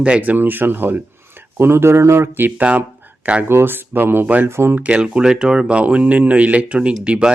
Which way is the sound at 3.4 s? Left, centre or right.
Right.